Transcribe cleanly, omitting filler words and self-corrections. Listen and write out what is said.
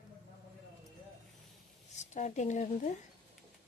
ஸ்டார்டிங்லேருந்து.